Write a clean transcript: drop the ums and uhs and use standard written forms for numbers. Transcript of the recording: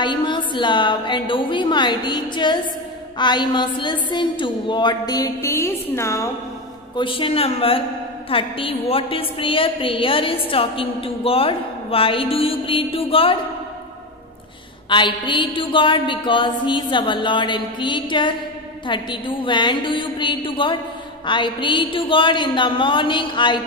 I must love and obey my teachers. I must listen to what they teach. Now, question number 30. What is prayer? Prayer is talking to God. Why do you pray to God? I pray to God because He is our Lord and Creator. 32. When do you pray to God? I pray to God in the morning. I